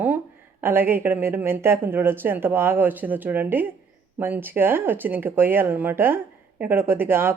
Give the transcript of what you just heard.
అలాగే ఇక్కడ మీరు మెంతాకును చూడొచ్చు, ఎంత బాగా వచ్చిందో చూడండి, మంచిగా వచ్చింది. ఇంకా కొయ్యాలన్నమాట. ఇక్కడ కొద్దిగా.